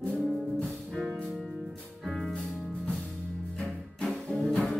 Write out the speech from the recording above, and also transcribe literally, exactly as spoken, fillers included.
(no speech)